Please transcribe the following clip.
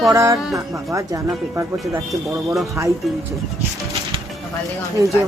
করার না বাবা জানা পেপার পচে যাচ্ছে, বড় বড় হাই তুলছে। এই যে।